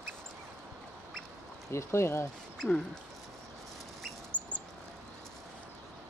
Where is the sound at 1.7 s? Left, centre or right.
Left.